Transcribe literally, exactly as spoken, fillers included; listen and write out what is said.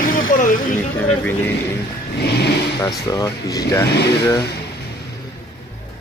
اینی که می‌بینین این بسته ها هجده لیره.